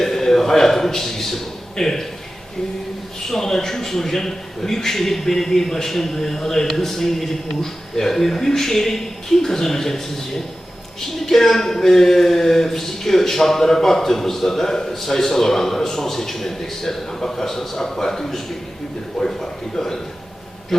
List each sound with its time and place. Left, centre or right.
0.0 s a sound: centre
1.7 s speech: centre
3.2 s speech: centre